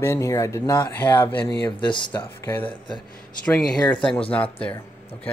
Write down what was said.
In here, I did not have any of this stuff, okay? The stringy hair thing was not there, okay?